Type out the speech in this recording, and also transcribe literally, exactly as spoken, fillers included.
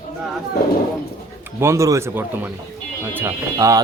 বন্ধ রয়েছে বর্তমানে। আচ্ছা।